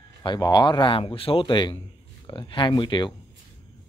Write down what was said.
Phải bỏ ra một cái số tiền cỡ 20 triệu.